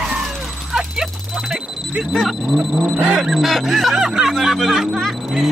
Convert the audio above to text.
Спрыгнули, блин.